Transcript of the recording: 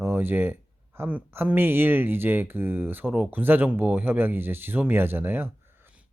이제 한미일 이제 그 서로 군사정보 협약이 이제 지소미아잖아요.